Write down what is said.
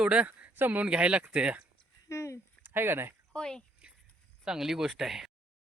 एवढं समजून घ्यायला लागतंय. आहे का नाही? होय. चांगली गोष्ट आहे.